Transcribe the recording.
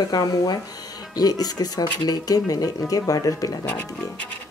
काम हुआ है, ये इसके साथ लेके मैंने इनके बॉर्डर पे लगा दिए।